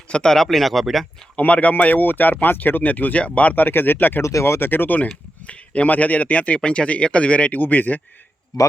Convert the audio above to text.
છતાં રાપલી નાખવા પડ્યા. અમારા ગામમાં એવું 4-5 ખેડૂતને થયું છે. 12 તારીખે જેટલા ખેડૂતોએ વાવેતર કર્યું હતું ને, એમાંથી અત્યારે 3385 એક જ વેરાયટી ઊભી છે.